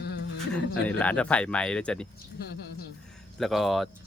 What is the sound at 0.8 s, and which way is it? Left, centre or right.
Speech, centre.